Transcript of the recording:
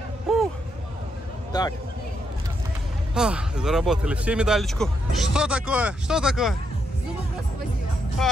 Фух. Так. Заработали все медалечку. Что такое? Что такое? Зубы просто.